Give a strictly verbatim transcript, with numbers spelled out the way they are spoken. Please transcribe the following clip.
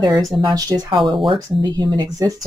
And that's just how it works in the human existence.